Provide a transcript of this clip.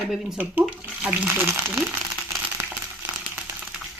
ಕರಿಬೇವಿನ ಸೊಪ್ಪು ಅದನ್ನು ಸೇರಿಸ್ತೀನಿ.